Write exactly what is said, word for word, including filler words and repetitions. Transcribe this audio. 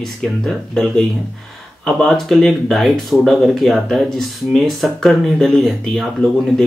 इसके अंदर डल गई हैं। अब आजकल एक डाइट सोडा करके आता है जिसमें शक्कर नहीं डली रहती है, आप लोगों ने देखा।